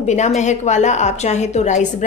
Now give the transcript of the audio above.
बिना महक वाला, आप चाहें तो राइस।